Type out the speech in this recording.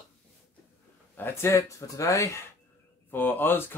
That's it for today for Oz.